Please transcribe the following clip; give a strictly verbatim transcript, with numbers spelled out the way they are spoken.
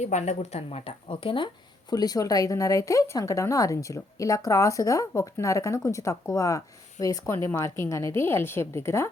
బండ గుర్తు అనమాట, ఓకేనా? ఫుల్ షోల్డర్ ఐదున్నర అయితే చంక డౌన్ ఆరు ఇంచులు. ఇలా క్రాస్గా ఒకటిన్నర కన్నా కొంచెం తక్కువ వేసుకోండి మార్కింగ్ అనేది ఎల్ షేప్ దగ్గర.